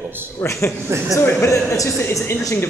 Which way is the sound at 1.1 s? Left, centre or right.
Left.